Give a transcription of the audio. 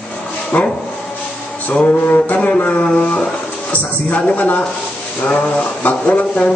No? So, kamo nasaksihan nyo kana, bag-o lang ko,